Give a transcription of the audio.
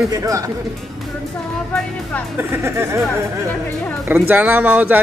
Belum sarapan ini, Pak. Rencana mau cari.